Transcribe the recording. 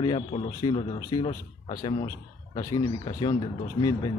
Por los siglos de los siglos. Hacemos la significación del 2020.